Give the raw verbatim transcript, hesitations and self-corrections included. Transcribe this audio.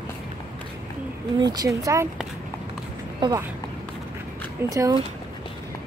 Meet you inside. Bye-bye. Until.